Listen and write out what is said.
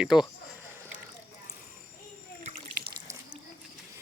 Ito.